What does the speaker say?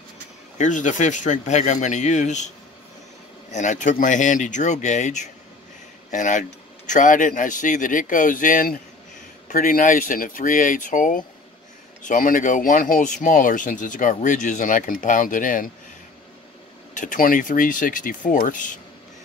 Here's the fifth string peg I'm going to use, and I took my handy drill gauge and I tried it, and I see that it goes in pretty nice in a 3/8 hole. So I'm going to go one hole smaller since it's got ridges and I can pound it in to 23 64ths.